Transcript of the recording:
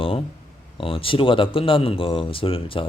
치료가 다 끝나는 것을 자,